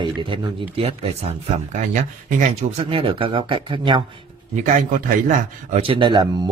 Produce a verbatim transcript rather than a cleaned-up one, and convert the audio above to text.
Để thêm thông tin chi tiết về sản phẩm các anh nhé. Hình ảnh chụp sắc nét ở các góc cạnh khác nhau. Như các anh có thấy là ở trên đây là.